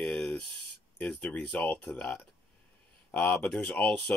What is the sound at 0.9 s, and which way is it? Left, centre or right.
Speech, centre.